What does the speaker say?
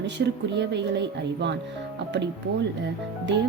மனுஷருக்குரியவைகளை அறிவான். அப்படிப்போல.